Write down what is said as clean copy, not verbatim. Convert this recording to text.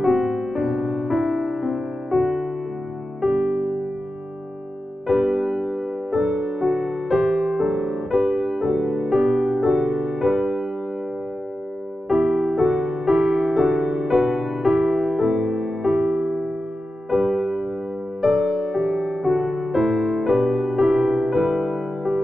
(no speech)